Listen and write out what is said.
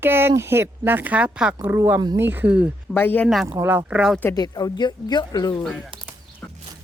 แกงเห็ดนะคะ ผักรวมนี่คือใบยะนางของเราเราจะเด็ดเอาเยอะๆเลย